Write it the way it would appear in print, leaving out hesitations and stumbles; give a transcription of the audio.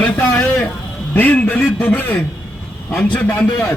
नेता आहे दीन दलित दुबळे, आमचे बांधव आहेत.